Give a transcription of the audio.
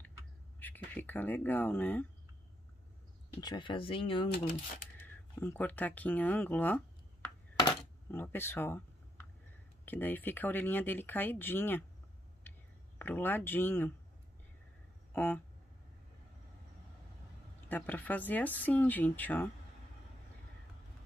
Acho que fica legal, né? A gente vai fazer em ângulo. Vamos cortar aqui em ângulo, ó. Ó, pessoal, ó. Que daí fica a orelhinha dele caidinha pro ladinho, ó. Dá pra fazer assim, gente, ó.